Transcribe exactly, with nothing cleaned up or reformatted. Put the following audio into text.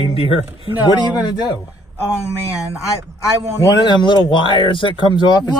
Reindeer. No. What are you gonna do? Oh man, I, I won't. One of them little wires that comes off is